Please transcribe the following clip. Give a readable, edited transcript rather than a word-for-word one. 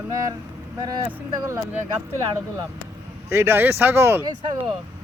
আপনার এবারে চিন্তা করলাম যে গাবতলি আড়ো দিলাম। এইটা এই ছাগল? এই ছাগল।